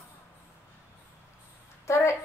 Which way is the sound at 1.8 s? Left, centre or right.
Left.